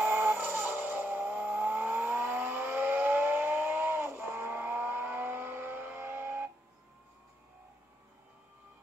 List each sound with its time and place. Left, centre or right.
0.0 s music: right
0.7 s vehicle: right